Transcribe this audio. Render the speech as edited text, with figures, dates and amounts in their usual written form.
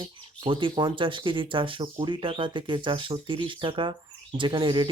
প্রতি 50 কেজি 420 টাকা থেকে 430 টাকা, যেখানে রেডি।